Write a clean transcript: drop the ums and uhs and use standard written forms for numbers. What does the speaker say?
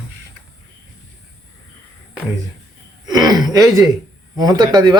এই যে। এই যে মোহন একটা দিবা।